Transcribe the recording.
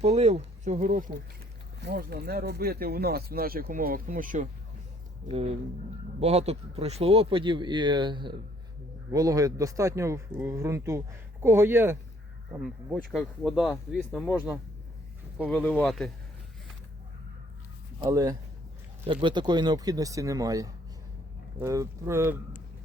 Полив цього року можна не робити у нас в наших умовах, тому що багато пройшло опадів і вологи достатньо в ґрунту. В кого є там в бочках вода, звісно, можна повиливати. Але якби такої необхідності немає.